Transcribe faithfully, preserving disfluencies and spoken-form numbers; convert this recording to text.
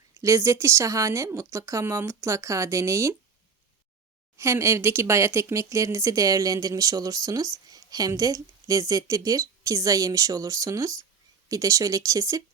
Lezzeti şahane, mutlaka ama mutlaka deneyin. Hem evdeki bayat ekmeklerinizi değerlendirmiş olursunuz, hem de lezzetli bir pizza yemiş olursunuz. Bir de şöyle kesip